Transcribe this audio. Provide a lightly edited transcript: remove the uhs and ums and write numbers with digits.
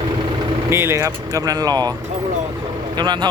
นี่เลยครับกำนันหล่อ ทองหล่อทองหล่อ กำนันทอง